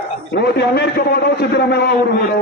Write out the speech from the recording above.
Modi America Bodo, Siddaramaiah ಊರು ಬೋಡೋ.